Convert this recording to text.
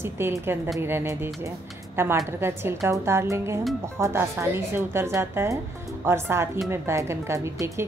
तेल के अंदर ही रहने दीजिए। टमाटर का छिलका उतार लेंगे हम, बहुत आसानी से उतर जाता है। और साथ ही में बैगन का भी देखिए।